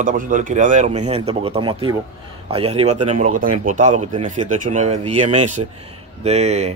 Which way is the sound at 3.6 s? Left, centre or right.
Right.